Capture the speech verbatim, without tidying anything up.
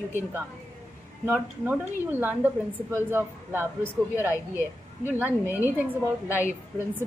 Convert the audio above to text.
You can come. Not, not only you learn the principles of laparoscopy or I V F, you learn many things about life, principles.